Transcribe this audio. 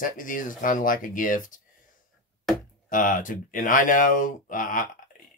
Sent me these as kind of like a gift. And I know.